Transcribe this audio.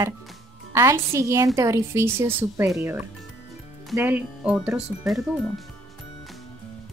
Al siguiente orificio superior del otro superdúo.